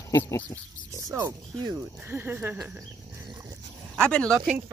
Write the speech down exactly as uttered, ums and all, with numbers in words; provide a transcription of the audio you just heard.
So cute. I've been looking for.